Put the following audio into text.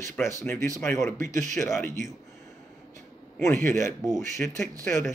Express, and if there's somebody ought to beat the shit out of you. I want to hear that bullshit. Tell that.